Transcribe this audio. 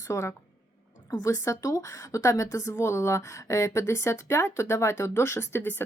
40 в висоту, ну там я дозволила 55, то давайте от до 60.